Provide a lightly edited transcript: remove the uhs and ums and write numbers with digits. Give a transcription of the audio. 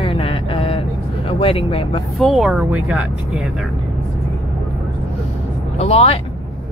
A wedding band before we got together? A lot?